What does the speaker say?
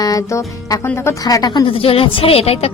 তো এখন দেখো থালাটা এখন ধুতে চলে যাচ্ছে, আর এটাই তো।